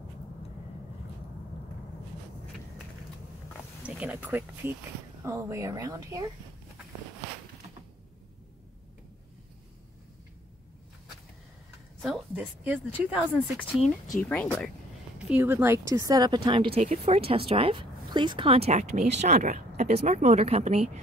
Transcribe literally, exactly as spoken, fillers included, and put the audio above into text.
Taking a quick peek all the way around here. So this is the two thousand sixteen Jeep Wrangler. If you would like to set up a time to take it for a test drive, please contact me, Chandra, at Bismarck Motor Company.